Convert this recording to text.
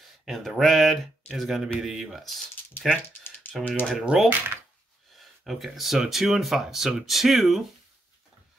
And the red is going to be the U.S. Okay, so I'm going to go ahead and roll. Okay, so 2 and 5. So 2.